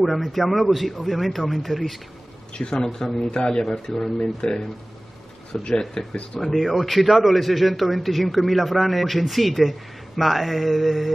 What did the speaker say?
Mettiamolo così, ovviamente aumenta il rischio. Ci sono zone in Italia particolarmente soggette a questo? Guardi, ho citato le 625.000 frane censite, ma